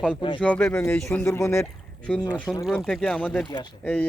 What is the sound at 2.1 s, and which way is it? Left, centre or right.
Speech, centre.